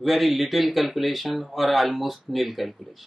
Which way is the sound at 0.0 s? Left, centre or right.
Centre.